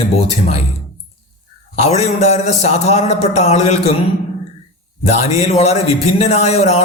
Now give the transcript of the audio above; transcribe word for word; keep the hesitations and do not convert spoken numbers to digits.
ബോധ്യമായി. അവിടെ ഉണ്ടായിരുന്ന സാധാരണപ്പെട്ട ആളുകൾക്കും ദാനിയേൽ വളരെ വിഭിന്നനായ ഒരാൾ.